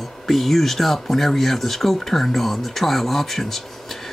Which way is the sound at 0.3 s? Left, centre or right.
Centre.